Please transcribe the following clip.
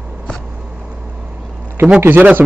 Como quisiera subir.